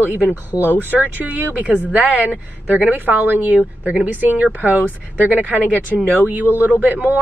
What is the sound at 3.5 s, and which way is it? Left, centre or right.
Speech, right.